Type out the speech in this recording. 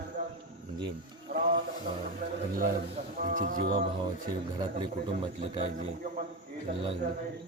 म्हणजे त्यांना त्यांचे जीवाभावाचे घरातले, कुटुंबातले काय जे त्यांना.